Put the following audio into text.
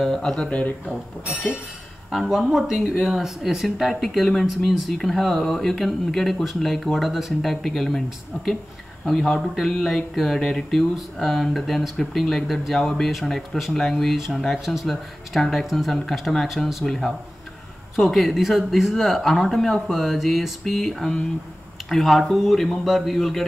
other direct output. Okay, and one more thing, syntactic elements means you can get a question like what are the syntactic elements. Okay, now you have to tell like directives and then scripting like that, Java based and expression language and actions, standard actions and custom actions will have. So okay, this is the anatomy of JSP. You have to remember, you will get